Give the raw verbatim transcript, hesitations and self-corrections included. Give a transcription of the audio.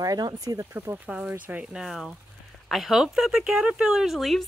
I don't see the purple flowers right now. I hope that the caterpillars leave.